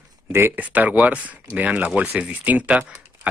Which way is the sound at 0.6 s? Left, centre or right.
Right.